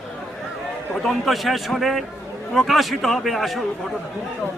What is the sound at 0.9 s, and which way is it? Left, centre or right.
A man's voice, centre.